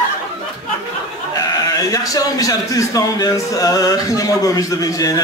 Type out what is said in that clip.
Ja chciałem być artystą, więc nie mogłem iść do więzienia.